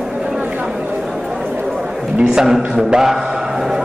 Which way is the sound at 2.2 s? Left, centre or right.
Centre.